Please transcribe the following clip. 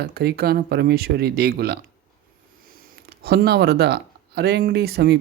ಕರಿಕಾನ ಪರಮೇಶ್ವರಿ ದೇಗುಲ. ಹೊನ್ನಾವರದ ಅರೆಯಂಗಡಿ ಸಮೀಪ.